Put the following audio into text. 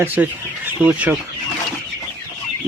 10 штучок.